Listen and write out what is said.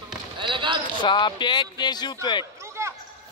Elegancko! Pięknie, Ziutek!